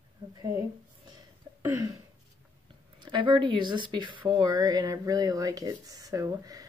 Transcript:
Okay. I've already used this before and I really like it, so